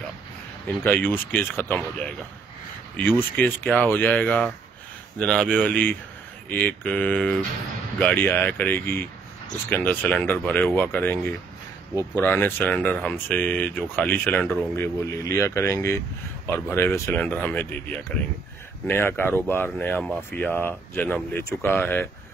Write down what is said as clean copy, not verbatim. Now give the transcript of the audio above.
इनका use case ख़त्म हो जाएगा। यूज़ केस क्या हो जाएगा जनाब वाली, एक गाड़ी आया करेगी, उसके अंदर सिलेंडर भरे हुआ करेंगे, वो पुराने सिलेंडर हमसे जो खाली सिलेंडर होंगे वो ले लिया करेंगे और भरे हुए सिलेंडर हमें दे दिया करेंगे। नया कारोबार, नया माफिया जन्म ले चुका है।